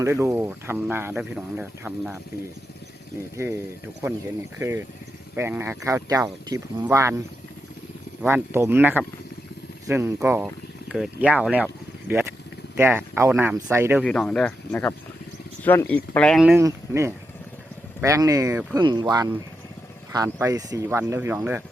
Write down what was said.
ฤดูทำนาเด้อพี่น้องเด้อทำนาปี นี่ที่ทุกคนเห็นนี่คือ แปลงนาข้าวเจ้าที่ผมหว่านตมนะครับ ซึ่งก็เกิดยาวแล้วเหลือแต่เอาน้ำใส่เด้อพี่น้องเด้อนะครับ ส่วนอีกแปลงหนึ่งนี่ แปลงนี่เพิ่งหว่าน ผ่านไป4 วันเด้อพี่น้องเด้อ